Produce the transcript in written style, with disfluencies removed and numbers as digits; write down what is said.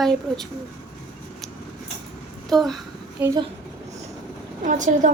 বাইরে প্রচুর। তো এই যে আমার ছেলে তো।